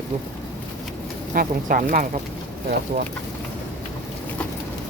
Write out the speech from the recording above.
ดู น่าสงสารมากครับ แต่ละตัว